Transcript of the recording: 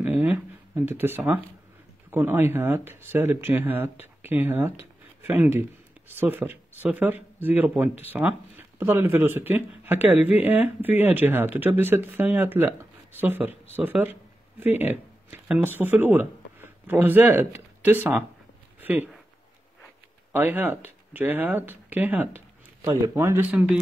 A عندي 9، بيكون I hat سالب J hat K hat، في عندي 0 0 0.9. بضل ال velocity. حكى لي VA VA J hat، وجاب لي ست ثانيات، لا، 0 0 VA. المصفوفة الأولى. نروح زائد 9 في I hat J hat K hat. طيب، وين جسم B؟